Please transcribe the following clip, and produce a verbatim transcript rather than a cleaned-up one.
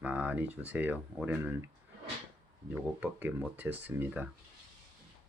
많이 주세요. 올해는 요것밖에 못했습니다.